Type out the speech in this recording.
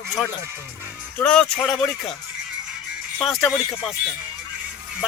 ছটা, টোটাল ছটা পরীক্ষা, পাঁচটা পরীক্ষা, পাঁচটা।